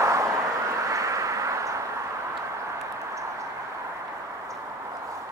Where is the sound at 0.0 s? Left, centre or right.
Right.